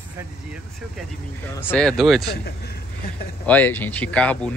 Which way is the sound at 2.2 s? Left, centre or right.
Left.